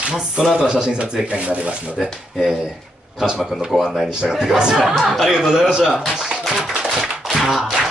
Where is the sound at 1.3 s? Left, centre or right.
Right.